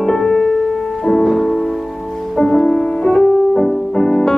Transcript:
(no speech)